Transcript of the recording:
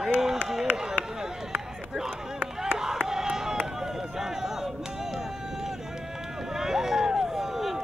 Crazy eight right there. Perfect throw. That was John Stop.